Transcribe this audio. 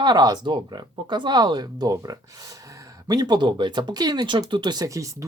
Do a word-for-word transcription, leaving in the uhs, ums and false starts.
Гаразд, добре. Показали, добре. Мені подобається. Покійничок тут ось якийсь.